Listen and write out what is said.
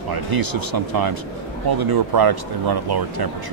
on adhesive sometimes. All the newer products, they run at lower temperatures.